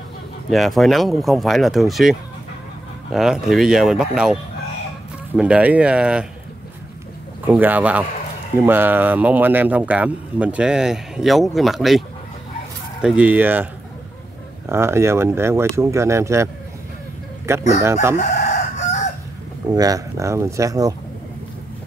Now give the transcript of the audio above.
Và phơi nắng cũng không phải là thường xuyên. Đó, thì bây giờ mình bắt đầu mình để con gà vào, nhưng mà mong anh em thông cảm, mình sẽ giấu cái mặt đi, tại vì đó, giờ mình để quay xuống cho anh em xem cách mình đang tắm con gà. Đó, mình sát luôn.